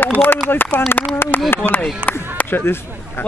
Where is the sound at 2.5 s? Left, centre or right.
Left.